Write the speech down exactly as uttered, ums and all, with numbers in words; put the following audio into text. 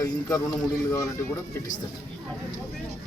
ఇంకా రెండు మూడు ఇల్లు కావాలంటే కూడా పెట్టిస్తాను.